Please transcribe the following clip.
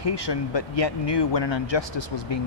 But yet knew when an injustice was being